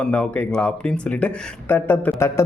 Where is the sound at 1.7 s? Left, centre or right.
Left.